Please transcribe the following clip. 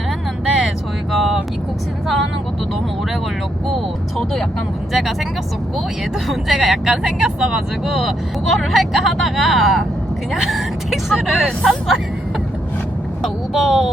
했는데 저희가 입국 심사하는 것도 너무 오래 걸렸고 저도 약간 문제가 생겼었고 얘도 문제가 약간 생겼어가지고 우버를 할까 하다가 그냥 택시를 탔어요. 우버.